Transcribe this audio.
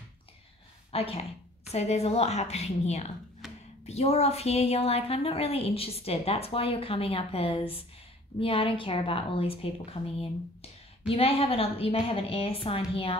Okay, so there's a lot happening here. But you're off here, you're like, I'm not really interested. That's why you're coming up as, yeah, I don't care about all these people coming in. You may have an air sign here.